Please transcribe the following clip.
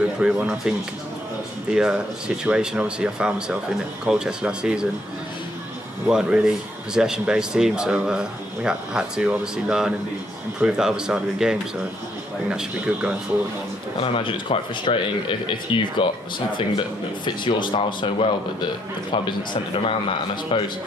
Improve on. I think the situation, obviously, I found myself in at Colchester last season, we weren't really a possession-based team, so we had to obviously learn and improve that other side of the game. So I think that should be good going forward. And I imagine it's quite frustrating if you've got something that fits your style so well, but the club isn't centred around that. And I suppose